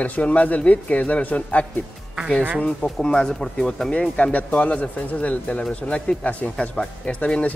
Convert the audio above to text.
Versión más del Beat, que es la versión Active, que es un poco más deportivo también, cambia todas las defensas de la versión Active hacia en hatchback. Esta viene